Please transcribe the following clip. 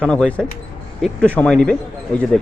হয়েছে, একটু সময় নিবে। এই যে দেখুন।